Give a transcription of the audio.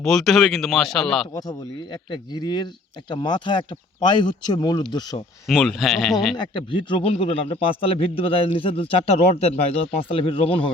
বলতে হবে কিন্তু মাশাআল্লাহ। একটা কথা বলি, একটা গিরির একটা মাথা একটা পাই হচ্ছে মূল উদ্দেশ্য। মূল, হ্যাঁ হ্যাঁ। যখন একটা ভিত রোপণ করবেন আপনি, পাঁচতলা ভিত দেবে, তার নিচে চারটা রড দেন ভাই, যখন পাঁচতলা ভিত রোপণ হবে।